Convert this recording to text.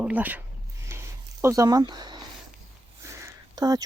Olurlar. O zaman daha çok.